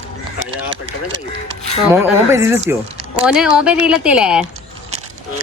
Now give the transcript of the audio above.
ഓൻ പെരിയിലെത്തിയോ? ഓൻ പെരിയിലെത്തിയില്ലേ?